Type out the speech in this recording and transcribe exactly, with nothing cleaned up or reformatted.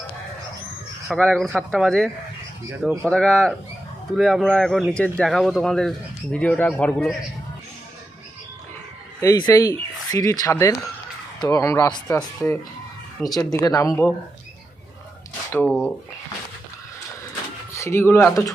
সকাল এখন সাতটা বাজে। তো পতাকা তুলে আমরা এখন নিচে দেখাবো তোমাদের ভিডিওটা, ঘরগুলো। এই সেই সিঁড়ি ছাদের। তো আমরা আস্তে আস্তে নিচের দিকে নামবো। তো সিঁড়িগুলো এত।